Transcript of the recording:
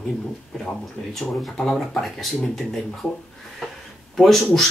Mismo, pero vamos, lo he dicho con otras palabras para que así me entendáis mejor. Pues